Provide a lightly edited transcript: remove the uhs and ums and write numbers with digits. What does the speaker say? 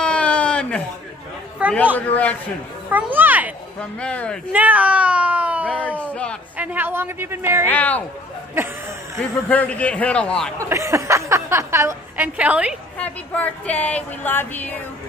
From the other direction. From what? From marriage. No. Marriage sucks. And how long have you been married? Ow. Be prepared to get hit a lot. And Kelly? Happy birthday. We love you.